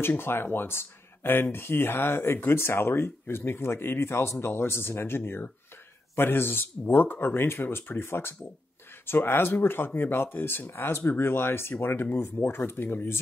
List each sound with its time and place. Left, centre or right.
0.0 s speech: left